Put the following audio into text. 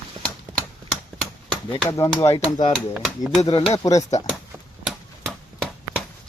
ಬೇಕಾದ ಒಂದು ಐಟಮ್ ತಾರ್ದೆ ಇದ್ದಿದ್ರಲ್ಲೇ ಪೂರೈಸ್ತಾ.